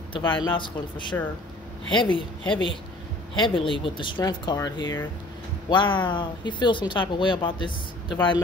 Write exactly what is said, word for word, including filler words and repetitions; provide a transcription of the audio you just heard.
Divine Masculine for sure. Heavy, heavy, heavily with the Strength card here. Wow. He feels some type of way about this Divine